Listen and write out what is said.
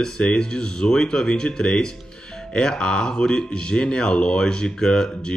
16, 18 a 23, é a árvore genealógica de